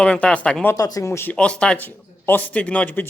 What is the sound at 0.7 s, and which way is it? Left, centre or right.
Speech, left.